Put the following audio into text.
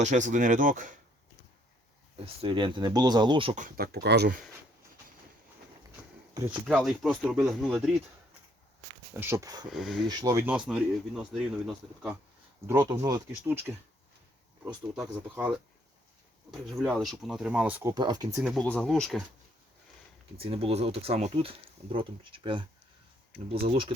Лишився один рядок з цієї ленти. Не було заглушок, так покажу. Причіпляли їх, просто робили, гнули дріт, щоб йшло відносно рівно, відносно рядка. Дроту гнули такі штучки. Просто отак запихали, приживляли, щоб воно тримало скопи, а в кінці не було заглушки. В кінці не було, так само тут, дротом причепили. Не було заглушки.